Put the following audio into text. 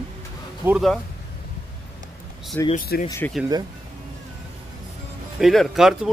Burada size göstereyim şu şekilde. Beyler, kartı